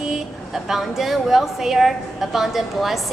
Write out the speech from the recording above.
Abundant welfare, abundant blessing.